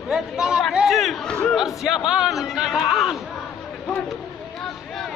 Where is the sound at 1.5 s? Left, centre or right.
Centre.